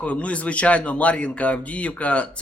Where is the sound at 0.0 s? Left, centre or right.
Left.